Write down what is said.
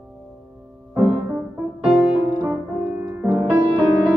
(no speech)